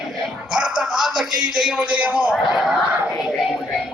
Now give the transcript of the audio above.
భరత మాతకి జయము జయము.